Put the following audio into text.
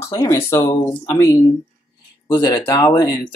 Clearance. So, I mean, was it $1.30?